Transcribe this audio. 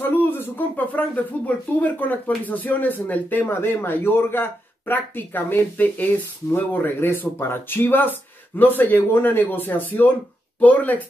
Saludos de su compa Frank de Fútbol Tuber con actualizaciones en el tema de Mayorga. Prácticamente es nuevo regreso para Chivas. No se llegó a una negociación por la